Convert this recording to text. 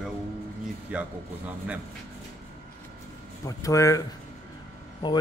U njih, ja koliko znam, nema. Pa to je.